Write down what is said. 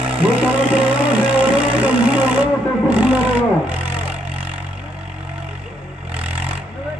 ये तरह रहेगा, ट्रैक्टर खुला रहेगा।